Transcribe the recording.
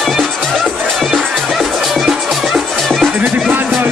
E 24.